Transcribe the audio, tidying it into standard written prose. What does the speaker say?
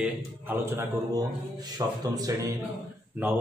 আলোচনা করব সপ্তম শ্রেণীর নবম।